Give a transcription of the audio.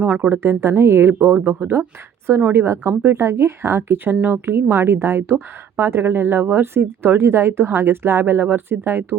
ಮಾಡಿಕೊಡುತ್ತೆ ಅಂತಲೇ ಹೇಳ್ಬಹುದು. ಸೊ ನೋಡಿ, ಇವಾಗ ಕಂಪ್ಲೀಟಾಗಿ ಆ ಕಿಚನ್ನು ಕ್ಲೀನ್ ಮಾಡಿದ್ದಾಯಿತು, ಪಾತ್ರೆಗಳನ್ನೆಲ್ಲ ಒರೆಸಿ ತೊಳೆದಿದ್ದಾಯಿತು, ಹಾಗೆ ಸ್ಲ್ಯಾಬ್ ಎಲ್ಲ ಒರೆಸಿದ್ದಾಯಿತು.